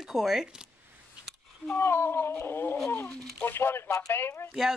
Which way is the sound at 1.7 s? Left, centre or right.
Left.